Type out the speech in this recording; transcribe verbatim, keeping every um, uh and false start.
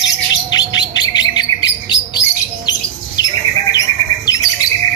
(no speech)